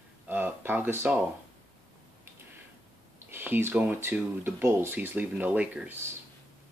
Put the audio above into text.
Pau Gasol, he's going to the Bulls. He's leaving the Lakers.